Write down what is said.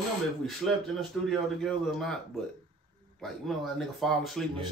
Remember if we slept in the studio together or not, but like, you know, that nigga fall asleep and